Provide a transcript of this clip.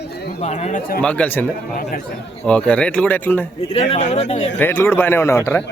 మాకు కలిసిందా? ఓకే, రేట్లు కూడా ఎట్లున్నాయి? రేట్లు కూడా బాగానే ఉన్నాయంటారా?